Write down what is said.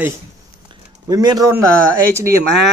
នេះវាមានរន្ធ HDMI។